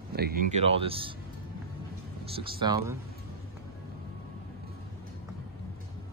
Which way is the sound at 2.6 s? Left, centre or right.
Centre.